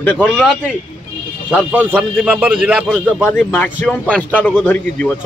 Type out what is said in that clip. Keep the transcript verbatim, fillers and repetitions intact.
ଗୋଟେ କରୁନାହାନ୍ତି। ସରପଞ୍ଚ, ସମିତି ମେମ୍ବର, ଜିଲ୍ଲା ପରିଷଦ ପାଦି ମାକ୍ସିମମ୍ ପାଞ୍ଚଟା ଲୋକ ଧରିକି ଯିବ।